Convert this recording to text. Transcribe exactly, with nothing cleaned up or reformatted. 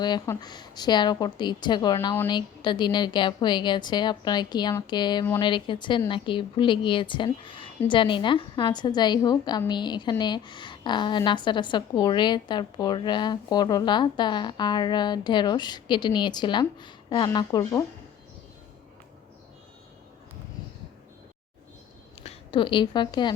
এখন শেয়ারও করতে ইচ্ছা করে না, অনেকটা দিনের গ্যাপ হয়ে গেছে। আপনারা কি আমাকে মনে রেখেছেন নাকি ভুলে গিয়েছেন জানি না। আচ্ছা যাই হোক, আমি এখানে নাস্তা টাস্তা করে তারপর করলা তা আর ঢেঁড়স কেটে নিয়েছিলাম, রান্না করব। তো এই ফাঁকে।